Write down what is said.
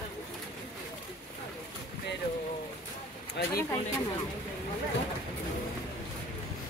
Pero allí pone.